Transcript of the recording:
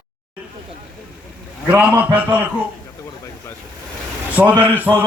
గ్రామ పెద్దలకు, సోదరి.